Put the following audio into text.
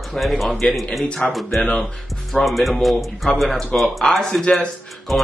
Planning on getting any type of denim from mnml, you're probably gonna have to go up. I suggest going